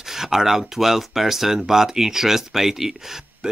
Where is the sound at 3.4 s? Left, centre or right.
Right.